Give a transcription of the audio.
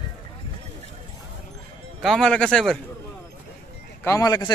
कामाला कसं आहे बरं? कामाला कसं?